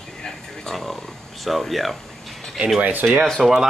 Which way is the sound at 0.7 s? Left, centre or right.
Centre.